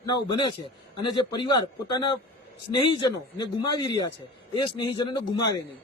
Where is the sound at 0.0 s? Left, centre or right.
Centre.